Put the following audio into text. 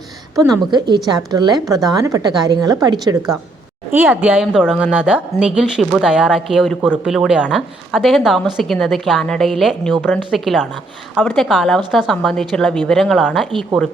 അപ്പോൾ നമുക്ക് ഈ ചാപ്റ്ററിലെ പ്രധാനപ്പെട്ട കാര്യങ്ങൾ പഠിച്ചെടുക്കാം. ഈ അധ്യായം തുടങ്ങുന്നത് നിഖിൽ ഷിബു തയ്യാറാക്കിയ ഒരു കുറിപ്പിലൂടെയാണ്. അദ്ദേഹം താമസിക്കുന്നത് കാനഡയിലെ ന്യൂ ബ്രൺസ്വിക്കിലാണ്. അവിടുത്തെ കാലാവസ്ഥ സംബന്ധിച്ചുള്ള വിവരങ്ങളാണ് ഈ കുറിപ്പിൽ.